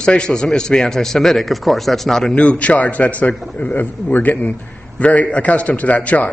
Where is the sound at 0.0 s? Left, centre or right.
Centre.